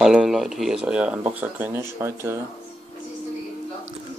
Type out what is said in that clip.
Hallo Leute, hier ist euer Unboxer-König. Heute.